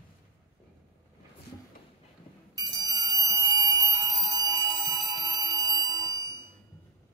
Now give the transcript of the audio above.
(no speech)